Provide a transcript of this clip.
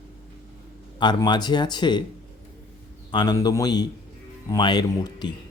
আর মাঝে আছে আনন্দময়ী মায়ের মূর্তি।